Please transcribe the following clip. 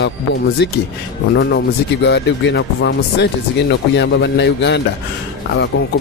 Akuba omuziki ono nno, omuziki gwabadde gugenda kuvaamu ssente zigenda okuyamba Bannayuganda abakonko.